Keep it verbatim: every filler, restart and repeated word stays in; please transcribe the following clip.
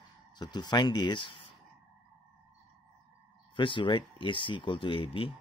So to find this, first you write A C equal to A B.